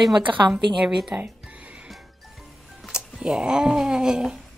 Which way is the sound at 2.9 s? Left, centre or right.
Centre.